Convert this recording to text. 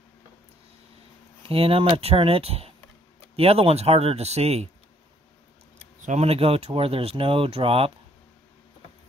And I'm going to turn it. The other one's harder to see. So I'm going to go to where there's no drop.